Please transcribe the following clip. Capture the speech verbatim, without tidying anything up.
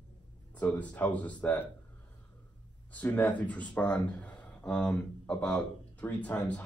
So this tells us that student athletes respond um, about three times.